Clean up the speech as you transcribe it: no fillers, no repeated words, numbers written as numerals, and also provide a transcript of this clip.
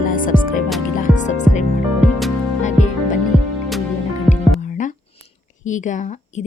Subscribe ಆಗಿಲ್ಲ, subscribe ಮಾಡ್ಕೊಳ್ಳಿ. ಹಾಗೆ ಬನ್ನಿ, ವಿಡಿಯೋನ ಕಂಟಿನ್ಯೂ ಮಾಡೋಣ. ಈಗ.